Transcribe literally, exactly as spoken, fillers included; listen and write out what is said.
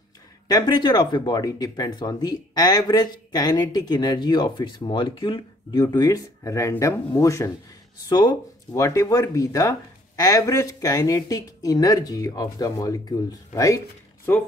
Temperature of a body depends on the average kinetic energy of its molecule due to its random motion. So whatever be the average kinetic energy of the molecules, right? So